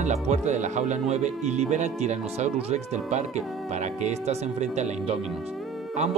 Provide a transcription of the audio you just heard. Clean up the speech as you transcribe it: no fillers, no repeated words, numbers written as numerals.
La puerta de la jaula 9 y libera al Tyrannosaurus Rex del parque para que ésta se enfrente a la Indominus. Ambos